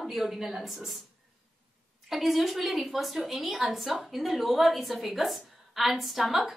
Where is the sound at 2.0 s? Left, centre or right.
Centre.